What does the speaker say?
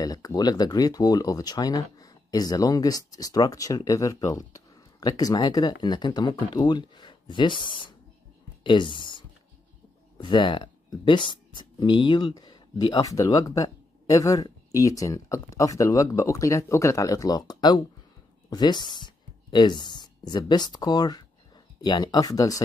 بالك، بقول لك the Great Wall of China is the longest structure ever built. ركز معايا كده انك انت ممكن تقول this is the best meal، دي أفضل وجبة ever eaten، أفضل وجبة أكلت على الإطلاق، أو this is the best car، يعني أفضل.